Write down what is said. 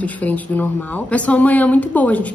Diferente do normal. Mas foi uma manhã muito boa, a gente